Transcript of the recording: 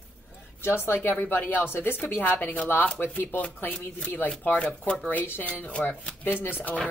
Just like everybody else. So this could be happening a lot with people claiming to be like part of corporation or business owner.